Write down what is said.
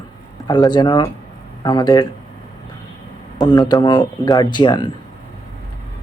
আল্লাহ যেন আমাদের অন্যতম গার্জিয়ান।